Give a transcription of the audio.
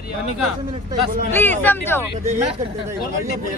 Please समझो।